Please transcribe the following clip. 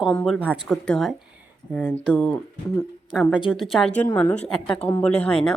কম্বল ভাঁজ করতে হয়। তো আমরা যেহেতু চারজন মানুষ, একটা কম্বলে হয় না।